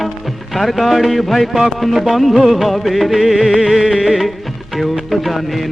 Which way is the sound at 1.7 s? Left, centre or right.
Centre.